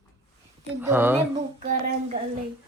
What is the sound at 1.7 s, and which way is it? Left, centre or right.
Speech, right.